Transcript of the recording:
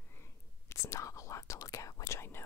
It's not a lot to look at, which I know.